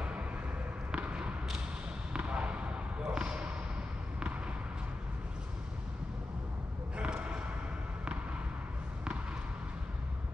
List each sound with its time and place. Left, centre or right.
0.9 s basketball bounce: right
2.1 s fireworks: right
3.1 s basketball bounce: centre
7.0 s a sound: right